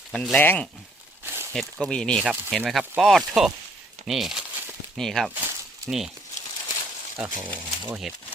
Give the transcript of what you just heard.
มันแรง เห็ดก็มีนี่ครับ เห็นไหมครับป๊อดโธ่ นี่ นี่ครับ นี่ โอ้โหเห็ด